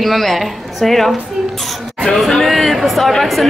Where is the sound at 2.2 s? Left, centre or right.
Centre.